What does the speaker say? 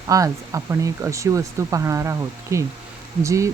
आज आपण एक अशी वस्तू पाहणार आहोत की जी.